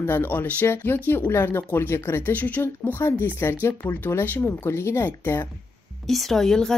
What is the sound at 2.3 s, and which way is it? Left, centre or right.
Speech, left.